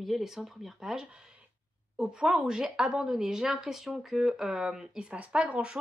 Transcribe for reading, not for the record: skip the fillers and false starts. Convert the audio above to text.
Les 100 premières pages, au point où j'ai abandonné. J'ai l'impression que il se passe pas grand chose.